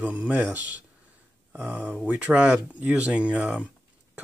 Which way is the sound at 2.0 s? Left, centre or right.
Centre.